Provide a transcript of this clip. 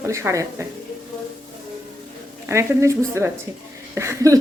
বলে 8:30টায়। আমি একটা জিনিস বুঝতে পারছি।